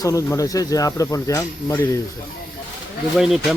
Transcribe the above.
જ મળે છે, જે આપણે પણ ત્યાં મળી રહ્યું છે. દુબઈની.